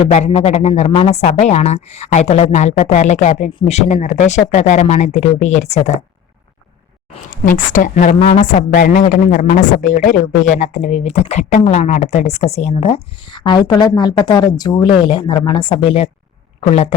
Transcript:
ഭരണഘടന നിർമ്മാണ സഭയാണ്. 1946-ലെ ക്യാബിനറ്റ് മിഷന്റെ നിർദ്ദേശപ്രകാരമാണ് ഇത് രൂപീകരിച്ചത്. നെക്സ്റ്റ്, ഭരണഘടന നിർമ്മാണ സഭയുടെ രൂപീകരണത്തിന്റെ വിവിധ ഘട്ടങ്ങളാണ് അടുത്ത് ഡിസ്കസ് ചെയ്യുന്നത്. 1946 ജൂലൈയിൽ നിർമ്മാണ സഭയിലേക്കുള്ള